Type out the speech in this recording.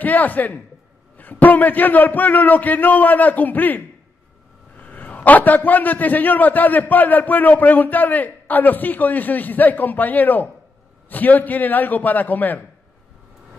¿Qué hacen? Prometiendo al pueblo lo que no van a cumplir. ¿Hasta cuándo este señor va a estar de espalda al pueblo a preguntarle a los hijos de sus 16 compañeros si hoy tienen algo para comer?